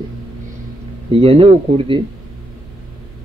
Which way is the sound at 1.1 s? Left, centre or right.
Centre.